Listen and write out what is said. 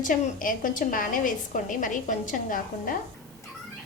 కొంచెం బాగానే వేసుకోండి, మరి కొంచెం కాకుండా.